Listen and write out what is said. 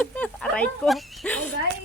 Aray ko. Oh, guys.